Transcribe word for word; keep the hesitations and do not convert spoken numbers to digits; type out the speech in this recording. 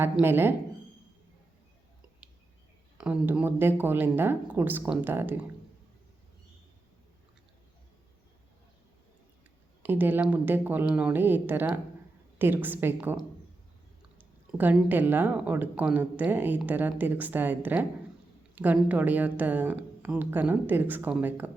ಆದಮೇಲೆ ಒಂದು ಮುದ್ದೆ ಕೋಲಿಂದ ಕೂಡಿಸ್ಕೊತಾ ಇದೀವಿ. ಇದೆಲ್ಲ ಮುದ್ದೆ ಕೋಲು ನೋಡಿ ಈ ಥರ ತಿರುಗಿಸ್ಬೇಕು. ಗಂಟೆಲ್ಲ ಒಡ್ಕೊನುತ್ತೆ ಈ ಥರ ತಿರುಗಿಸ್ತಾ ಇದ್ದರೆ. ಗಂಟು ಒಡೆಯೋ ತನಕನೂ ತಿರುಗಿಸ್ಕೊಬೇಕು.